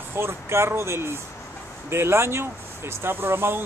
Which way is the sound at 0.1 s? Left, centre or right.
Right.